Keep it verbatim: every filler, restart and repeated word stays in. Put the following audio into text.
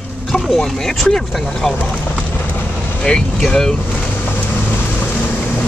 Come on, man. Treat everything like Colorado. There you go.